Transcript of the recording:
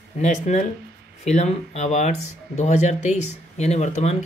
National film awards 2023 यानी वर्तमान।